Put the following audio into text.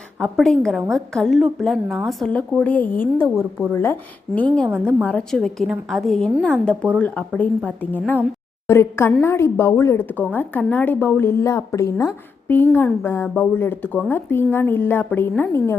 அப்படிங்கிறவங்க கல்லுப்பில் நான் சொல்லக்கூடிய இந்த ஒரு பொருளை நீங்கள் வந்து மறைச்சி வைக்கணும். அது என்ன அந்த பொருள் அப்படின்னு பார்த்தீங்கன்னா, ஒரு கண்ணாடி பவுல் எடுத்துக்கோங்க. கண்ணாடி பவுல் இல்லை அப்படின்னா பீங்கான் பவுல் எடுத்துக்கோங்க. பீங்கான் இல்லை அப்படின்னா நீங்கள்